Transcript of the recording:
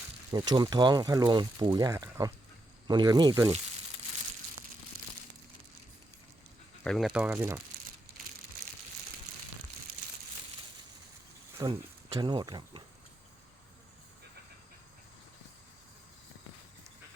เนี่ยชมท้องพระโรงปู่ย่าเอา มันนี่ก็มีอีกตัวนี้ ไปเป็นกันต่อครับพี่น้อง ต้นชะโนดครับ